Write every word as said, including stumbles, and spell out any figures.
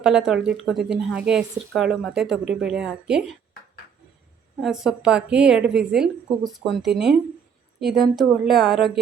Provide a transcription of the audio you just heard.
ಎಲ್ಲ ತೊಳೆದಿಟ್ಕೊತಿದ್ದೀನಿ. ಹಾಗೆ ಹೆಸ್ರು ಕಾಳು ಮತ್ತು ತೊಗರಿಬೇಳೆ ಹಾಕಿ, ಸೊಪ್ಪು ಹಾಕಿ ಎರಡು ವಿಸಿಲ್ ಕೂಗಿಸ್ಕೊತೀನಿ. ಇದಂತೂ ಒಳ್ಳೆ ಆರೋಗ್ಯ.